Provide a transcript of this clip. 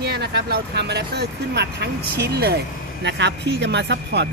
เนี่ยนะครับเราทำอะแดปเตอร์ขึ้นมาทั้งชิ้นเลยนะครับที่จะมา support.